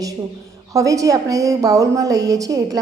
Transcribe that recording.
હવે જે આપણે બાઉલમાં લઈએ છીએ એટલા.